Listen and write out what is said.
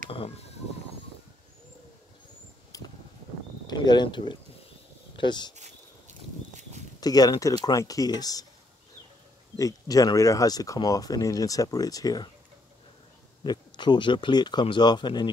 Can get into it, because to get into the crankcase, the generator has to come off and the engine separates here. The closure plate comes off and then you